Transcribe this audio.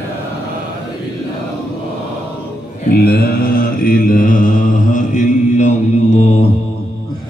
لا إله إلا الله.